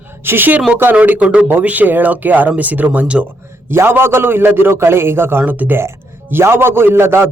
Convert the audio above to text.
ಶಿಶಿರ್ ಮುಖ ನೋಡಿಕೊಂಡು ಭವಿಷ್ಯ ಹೇಳೋಕೆ ಆರಂಭಿಸಿದ್ರು ಮಂಜು. ಯಾವಾಗಲೂ ಇಲ್ಲದಿರೋ ಕಳೆ ಈಗ ಕಾಣುತ್ತಿದೆ. ಯಾವಾಗೂ ಇಲ್ಲದ.